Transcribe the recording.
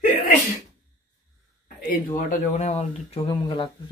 এই ধোঁয়াটা যখন আমার চোখে মুখে লাগতেছে।